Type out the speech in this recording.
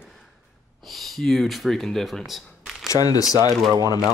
Huge freaking difference. I'm trying to decide where I want to mount.